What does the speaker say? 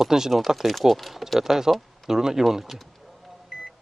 버튼 시동으로 딱 돼 있고 제가 딱 해서 누르면 이런 느낌.